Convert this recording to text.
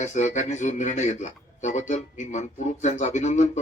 सहकारने जो निर्णय घेतला त्याबद्दल मी मनपूर्वक त्यांचं अभिनंदन करतो.